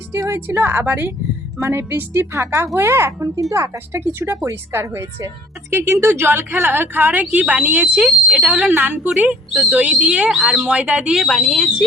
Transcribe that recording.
বৃষ্টি হয়েছিল, আবারই মানে বৃষ্টি ফাঁকা হয়ে এখন কিন্তু আকাশটা কিছুটা পরিষ্কার হয়েছে। আজকে কিন্তু জল খাবারে কি বানিয়েছি, এটা হলো নানপুরি। তো দই দিয়ে আর ময়দা দিয়ে বানিয়েছি।